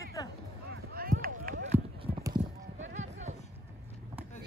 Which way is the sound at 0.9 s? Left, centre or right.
Right.